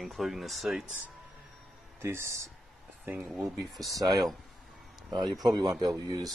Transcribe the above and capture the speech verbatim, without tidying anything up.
Including the seats, this thing will be for sale. Uh, you probably won't be able to use.